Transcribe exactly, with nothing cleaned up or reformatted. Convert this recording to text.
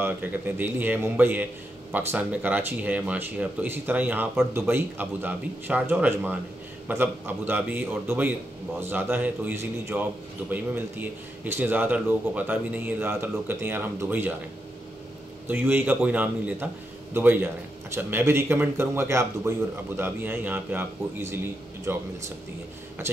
क्या कहते हैं दिल्ली है, मुंबई है, पाकिस्तान में कराची है, माशी हब। तो इसी तरह यहाँ पर दुबई, अबू धाबी, शारजा और अजमान है। मतलब अबू धाबी और दुबई बहुत ज़्यादा है, तो इजीली जॉब दुबई में मिलती है। इसलिए ज़्यादातर लोगों को पता भी नहीं है, ज़्यादातर लोग कहते हैं यार हम दुबई जा रहे हैं, तो U A E का कोई नाम नहीं लेता, दुबई जा रहे हैं। अच्छा, मैं भी रिकमेंड करूँगा कि आप दुबई और अबू धाबी आएँ, यहाँ पे आपको ईज़िली जॉब मिल सकती है। अच्छा।